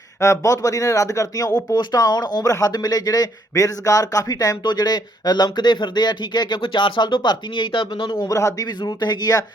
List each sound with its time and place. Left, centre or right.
0.2 s speech: left
1.7 s speech: left
2.5 s speech: left
8.3 s speech: left
8.8 s speech: left